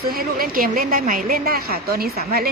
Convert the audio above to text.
ซื้อให้ลูกเล่นเกมเล่นได้ไหมเล่นได้ค่ะ ตัวนี้สามารถเล่น